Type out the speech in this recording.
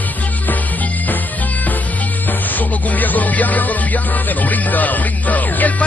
Solo cumbia colombiana, colombiana te lo brinda, brinda. El.